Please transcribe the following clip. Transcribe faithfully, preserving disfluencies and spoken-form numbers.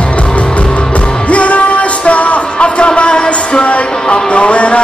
You know I star, I've got my head straight, I'm going.